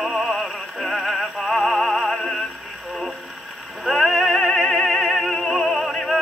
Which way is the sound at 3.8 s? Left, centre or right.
Centre.